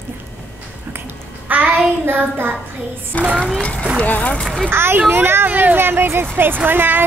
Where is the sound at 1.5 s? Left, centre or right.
Right.